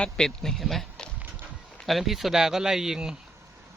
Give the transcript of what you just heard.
เป็ดนี่เห็นไหม ตอนนั้นพี่โซดาก็ไล่ยิง